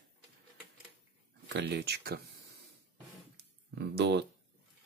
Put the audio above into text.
Колечко. До.